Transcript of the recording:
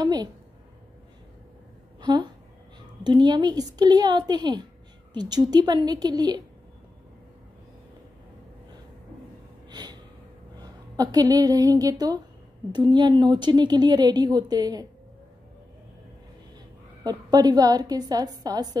में। हाँ, दुनिया में इसके लिए आते हैं कि जूती बनने के लिए। अकेले रहेंगे तो दुनिया नोचने के लिए रेडी होते हैं, और परिवार के साथ सास।